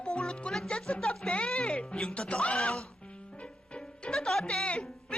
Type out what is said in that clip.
Pulot ko lang dyan sa tabi. Yung totoo. Totoo, te.